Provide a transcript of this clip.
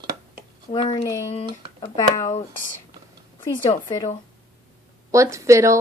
Learning about, please don't fiddle. What's fiddle?